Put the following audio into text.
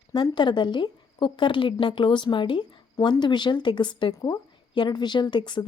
ನಂತರದಲ್ಲಿ cooker ಲಿಡ್ನ close ಮಾಡಿ ಒಂದು ವಿಷಲ್ ತೆಗೆಸ್ಬೇಕು. ಎರಡು ವಿಷಲ್ ತೆಗೆಸಿದ್ರೆ.